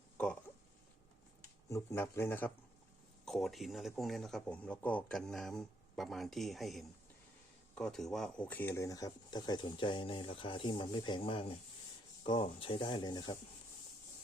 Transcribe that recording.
เกาะ หนุบหนับเลยนะครับ โขดหินอะไรพวกนี้นะครับผมแล้วก็กันน้ำประมาณที่ให้เห็น ก็ถือว่าโอเคเลยนะครับ ถ้าใครสนใจในราคาที่มันไม่แพงมากเนี่ย ก็ใช้ได้เลยนะครับ